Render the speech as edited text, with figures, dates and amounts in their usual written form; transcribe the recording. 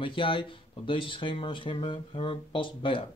Weet jij dat deze schemer past bij jou.